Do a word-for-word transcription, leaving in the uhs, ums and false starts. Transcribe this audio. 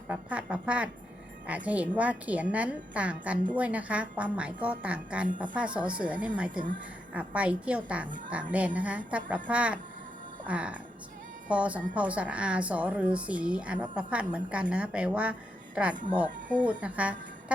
ประพาสประพาส อาจจะเห็นว่าเขียนนั้นต่างกันด้วยนะคะ ความหมายก็ต่างกันประพาสสอเสือเนี่ยหมายถึงไปเที่ยวต่างต่างแดนนะคะ ถ้าประพาส พอสำเภาสระอาสอฤาษีอ่านว่าประพาสเหมือนกันนะคะแปลว่าตรัสบอกพูดนะคะ